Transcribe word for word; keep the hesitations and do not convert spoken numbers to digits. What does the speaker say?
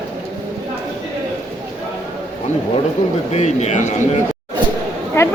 আমি ফটো তুলতে দেইনি। আমি।